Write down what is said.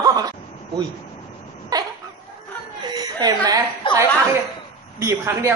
อุ้ย เห็นไหมใช้ครั้งเดียวบีบครั้งเดียว